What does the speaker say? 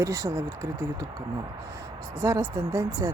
Вирішила відкрити YouTube канал. Зараз тенденція.